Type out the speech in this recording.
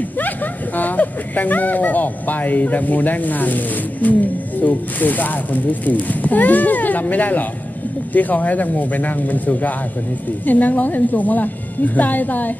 อ่ะแตงโมออกไปแตงโมได้งานเลย ซูก็อายคนที่สี่ จำไม่ได้เหรอ ที่เขาให้แตงโมไปนั่งเป็นซูก็อายคนที่สี่ เห็นนางร้องเสียงสูงมั้งล่ะตายตาย